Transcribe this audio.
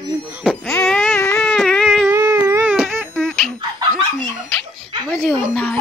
Ready or not.